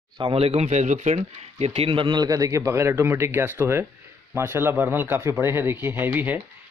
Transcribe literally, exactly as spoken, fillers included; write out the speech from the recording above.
अस्सलाम Facebook friend, ये तीन बर्नल का देखिए बगैर automatic gas stove है। माशाल्लाह बर्नल काफ़ी बड़े हैं, देखिए हैवी है।